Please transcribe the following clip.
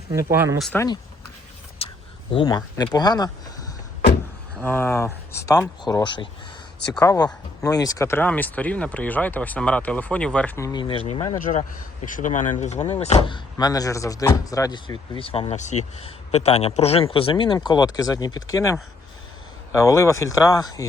В непоганому стані. Гума непогана. Стан хороший. Цікаво. Млинівська 3А, місто Рівне, приїжджайте, ось номера телефонів, верхній мій, нижній менеджера. Якщо до мене не дозвонились, менеджер завжди з радістю відповість вам на всі питання. Пружинку замінимо, колодки задні підкинемо, олива, фільтра і